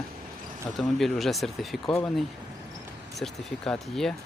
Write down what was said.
Автомобіль вже сертифікований, сертифікат є.